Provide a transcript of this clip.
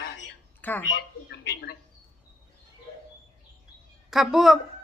ค่ะ ค่ะปู่